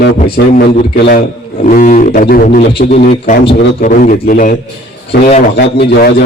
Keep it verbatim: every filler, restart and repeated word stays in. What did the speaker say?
पैसाही मंजूर केला आणि राजूभाऊंनी लक्ष देऊन हे काम सगळं करून घेतलेलं आहे. खरं या भागात मी जेव्हा जेव्हा.